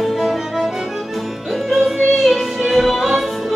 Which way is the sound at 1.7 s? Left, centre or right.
Centre.